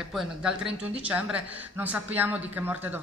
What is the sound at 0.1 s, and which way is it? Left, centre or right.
A woman's voice, centre.